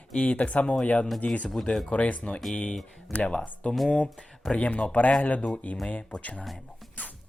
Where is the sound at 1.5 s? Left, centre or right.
Centre.